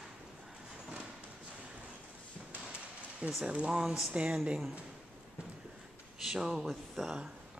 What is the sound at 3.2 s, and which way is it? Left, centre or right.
Speech, right.